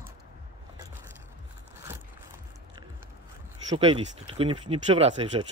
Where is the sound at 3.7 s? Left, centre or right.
Centre.